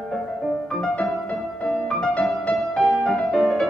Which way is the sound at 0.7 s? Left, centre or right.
Centre.